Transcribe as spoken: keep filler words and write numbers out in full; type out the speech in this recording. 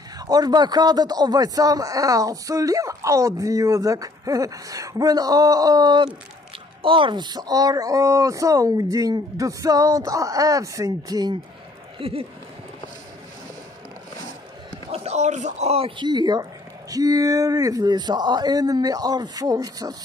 Or by heard or by some else. So leave out music. When uh, uh, arms are uh, sounding, the sound are absenting. But arms are here. Here is Lisa, our enemy, our forces.